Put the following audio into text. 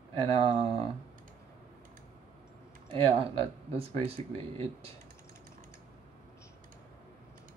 And yeah, that's basically it.